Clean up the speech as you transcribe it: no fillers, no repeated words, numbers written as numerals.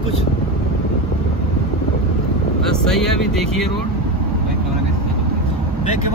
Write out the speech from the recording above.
कुछ बस सही है, अभी देखिए रोड।